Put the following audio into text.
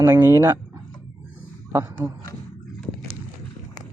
Nangihina. Ah.